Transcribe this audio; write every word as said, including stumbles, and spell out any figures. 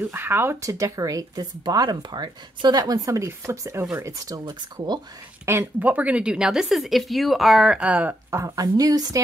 How to decorate this bottom part so that when somebody flips it over, it still looks cool. And what we're gonna do now, this is if you are a, a, a new stamper.